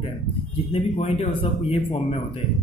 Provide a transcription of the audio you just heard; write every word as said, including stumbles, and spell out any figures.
जितने भी पॉइंट है वो सब ये फॉर्म में होते हैं।